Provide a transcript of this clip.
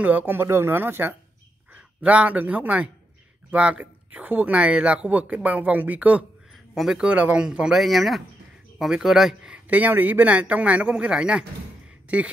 Nữa còn một đường nữa nó sẽ ra đường cái hốc này. Và cái khu vực này là khu vực cái vòng bi cơ. Vòng bi cơ là vòng vòng đây anh em nhé. Vòng bi cơ đây. Thì anh em để ý bên này, trong này nó có một cái rãnh này. Thì